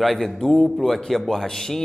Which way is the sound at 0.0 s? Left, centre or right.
Centre.